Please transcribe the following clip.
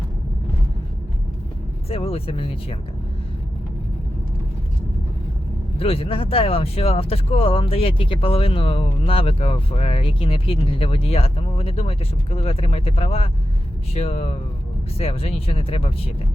Це вулиця Мельниченка. Друзі, нагадаю вам, що автошкола вам дає тільки половину навиків, які необхідні для водія. Тому ви не думайте, що коли ви отримаєте права, що все, вже нічого не треба вчити.